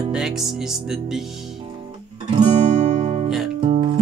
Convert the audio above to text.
Next is the D. Yan.